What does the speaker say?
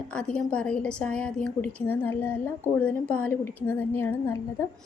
അധികം പറയില്ല, ചായ അധികം കുടിക്കുന്നത് നല്ലതല്ല, കൂടുതലും പാൽ കുടിക്കുന്നത് തന്നെയാണ് നല്ലത്.